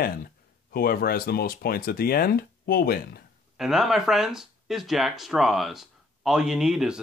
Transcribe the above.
Whoever has the most points at the end will win. And that, my friends, is Jackstraws. All you need is a